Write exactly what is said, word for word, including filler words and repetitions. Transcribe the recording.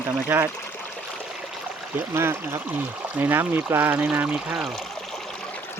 ธรรมชาติ เยอะมากนะครับนี่ในน้ำมีปลาในนามีข้าว